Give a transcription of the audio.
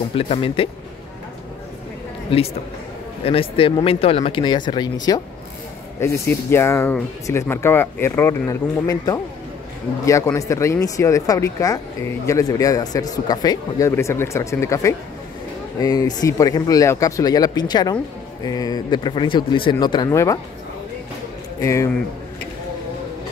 Completamente. Listo. En este momento la máquina ya se reinició. Es decir, ya si les marcaba error en algún momento, ya con este reinicio de fábrica ya les debería de hacer su café, o ya debería hacer la extracción de café. Si por ejemplo la cápsula ya la pincharon, de preferencia utilicen otra nueva.